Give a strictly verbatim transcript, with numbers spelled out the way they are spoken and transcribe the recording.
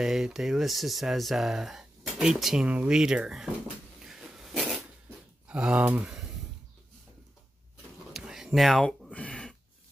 They, they list this as a eighteen liter. Um, now,